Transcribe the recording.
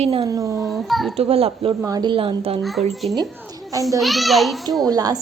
ನಾನು ಯೂಟ್ಯೂಬಲ್ಲಿ ಅಪ್ಲೋಡ್ ಮಾಡಿಲ್ಲ ಅಂತ ಅಂದ್ಕೊಳ್ತೀನಿ. ಆ್ಯಂಡ್ ಇದು ವೈಟು ಲಾಸ್ಟ್.